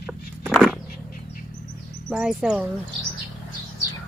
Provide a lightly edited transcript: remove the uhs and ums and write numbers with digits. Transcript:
บ่าย 2